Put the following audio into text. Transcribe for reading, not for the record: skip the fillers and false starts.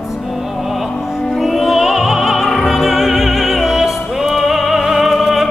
Guardi la stella.